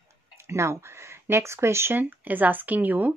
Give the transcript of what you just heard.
Now, next question is asking you.